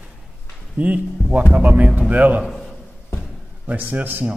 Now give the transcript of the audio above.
E o acabamento dela vai ser assim, ó.